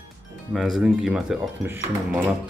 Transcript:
Mənzilin qiyməti 62 min manatdır.